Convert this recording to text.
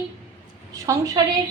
সংসারের।